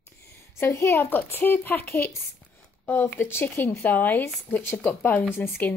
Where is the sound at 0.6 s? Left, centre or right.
Left.